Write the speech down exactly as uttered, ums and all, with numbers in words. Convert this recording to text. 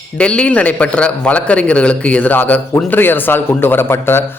டெல்லியில் நடைபெற்ற வழக்கறிஞர்களுக்கு எதிராக ஒன்றிய அரசால் கொண்டு வரப்பட்ட.